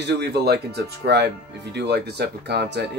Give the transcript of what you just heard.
Please do leave a like and subscribe if you do like this type of content.